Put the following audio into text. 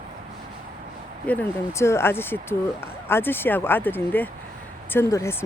여름되면 저 아저씨 두 아저씨하고 아들인데 전도를 했습니다.